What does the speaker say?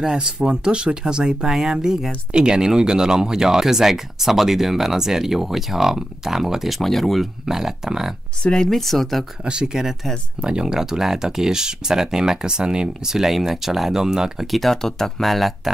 Ez fontos, hogy hazai pályán végezd? Igen, én úgy gondolom, hogy a közeg szabadidőmben azért jó, hogyha támogat és magyarul mellettem áll. Szüleid mit szóltak a sikeredhez? Nagyon gratuláltak, és szeretném megköszönni szüleimnek, családomnak, hogy kitartottak mellettem.